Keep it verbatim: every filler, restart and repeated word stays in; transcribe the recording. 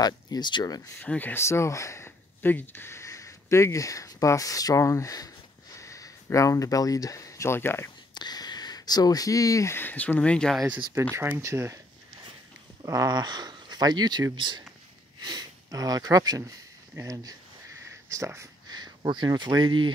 He's German. Okay, so big, big, buff, strong, round-bellied, jolly guy. So he is one of the main guys that's been trying to uh, fight YouTube's uh, corruption and stuff. Working with a lady.